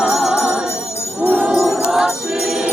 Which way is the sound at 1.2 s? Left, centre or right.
Right.